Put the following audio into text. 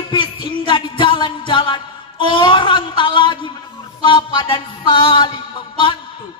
Hingga di jalan-jalan orang tak lagi menegur sapa dan saling membantu.